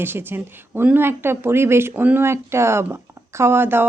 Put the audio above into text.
এসেছেন। অন্য একটা পরিবেশ, অন্য একটা খাওয়া দাওয়া।